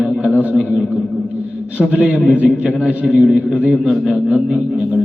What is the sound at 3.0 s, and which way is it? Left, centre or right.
A man's voice, centre.